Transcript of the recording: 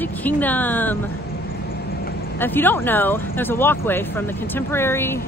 Kingdom. If you don't know, there's a walkway from the Contemporary